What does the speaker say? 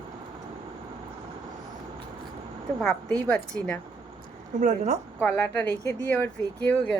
তো ভাবতেই পারছি না, না কলাটা রেখে দিয়ে আবার পেকেও গেল।